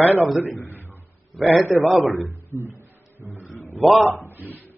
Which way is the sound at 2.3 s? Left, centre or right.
Right.